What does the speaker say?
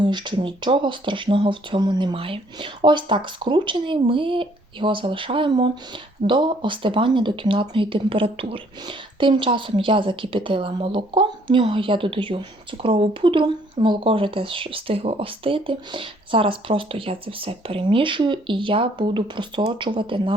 Що нічого страшного в цьому немає. Ось так скручений, ми його залишаємо до остивання до кімнатної температури. Тим часом я закипятила молоко, в нього я додаю цукрову пудру, молоко вже теж встигло остити. Зараз просто я це все перемішую і я буду просочувати.